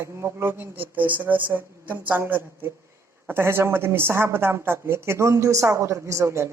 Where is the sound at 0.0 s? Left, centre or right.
Right.